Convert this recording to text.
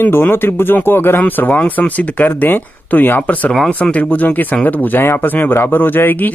इन दोनों त्रिभुजों को अगर हम सर्वांगसम सिद्ध कर दें तो यहाँ पर सर्वांगसम त्रिभुजों की संगत भुजाएं आपस में बराबर हो जाएगी।